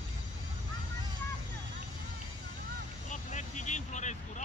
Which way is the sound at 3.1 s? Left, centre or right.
Left.